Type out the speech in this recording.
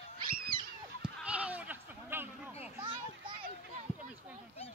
Oh, that's a down good ball.